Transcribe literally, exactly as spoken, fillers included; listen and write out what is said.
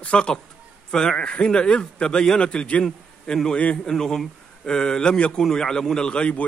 سقط. فحينئذ تبينت الجن انه إيه انهم آه لم يكونوا يعلمون الغيب.